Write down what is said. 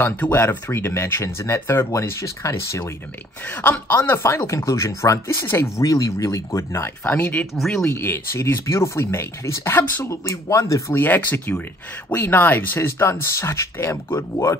On 2 out of 3 dimensions, and that third one is just kind of silly to me. On the final conclusion front, this is a really, really good knife. I mean, it really is. It is beautifully made. It is absolutely wonderfully executed. WE Knives has done such damn good work.